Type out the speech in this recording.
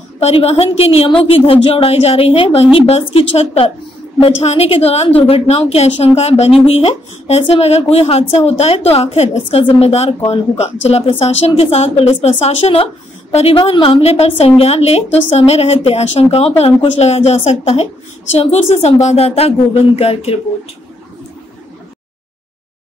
परिवहन के नियमों की धज्जियां उड़ाई जा रही है। वहीं बस की छत पर बैठाने के दौरान दुर्घटनाओं की आशंका बनी हुई है। ऐसे में अगर कोई हादसा होता है तो आखिर इसका जिम्मेदार कौन होगा? जिला प्रशासन के साथ पुलिस प्रशासन और परिवहन मामले पर संज्ञान ले तो समय रहते आशंकाओं पर अंकुश लगाया जा सकता है। श्यामपुर से संवाददाता गोविंद गर्ग की रिपोर्ट।